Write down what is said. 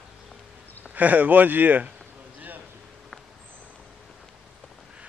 Bom dia.